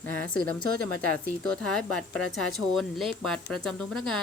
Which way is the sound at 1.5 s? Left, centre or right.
Centre.